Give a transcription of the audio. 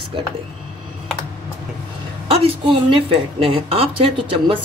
कर दें। अब इसको हमने फेंटना है। आप चाहे तो चम्मच।